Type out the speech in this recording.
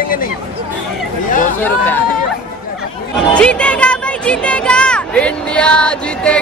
200 रुपया। जीतेगा भाई, जीतेगा। इंडिया जीतेगा।